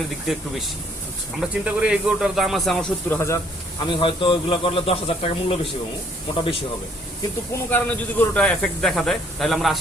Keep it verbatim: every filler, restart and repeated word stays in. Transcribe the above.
দিক দিয়ে একটু বেশি। আমরা চিন্তা করি এই গরুটার দাম আছে আমার সত্তর হাজার, আমি হয়তো এগুলো করলে দশ হাজার টাকা মূল্য বেশি পাবো, মোটা বেশি হবে। কিন্তু কোনো কারণে যদি গরুটা এফেক্ট দেখা দেয় তাহলে আমরা।